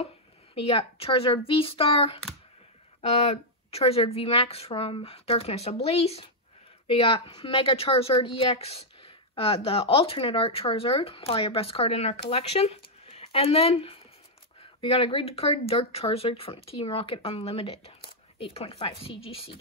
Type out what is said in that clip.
We got Charizard VSTAR, Charizard VMAX from Darkness Ablaze. We got Mega Charizard EX, the alternate art Charizard, probably your best card in our collection. And then we got a graded card, Dark Charizard from Team Rocket Unlimited, 8.5 CGC.